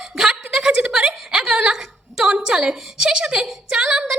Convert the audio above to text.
ঘাটতি দেখা যেতে পারে 11 লাখ টন চালের। সেই সাথে চাল আমদানি।